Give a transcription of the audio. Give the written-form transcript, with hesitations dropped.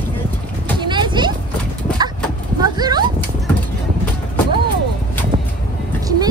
姫路？あ、マグロ？おお。姫。